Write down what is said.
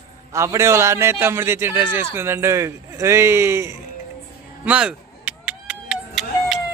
అప్పుడే వాళ్ళ అన్నయ్య తమ్ముడు తెచ్చిన డ్రెస్ వేసుకుందండి. ఓయ్ మా.